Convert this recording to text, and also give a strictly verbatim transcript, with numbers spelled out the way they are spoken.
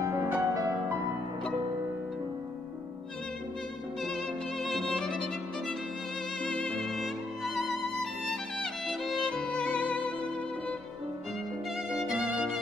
(no speech)